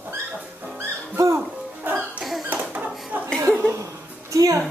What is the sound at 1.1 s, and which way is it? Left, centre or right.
Music, right.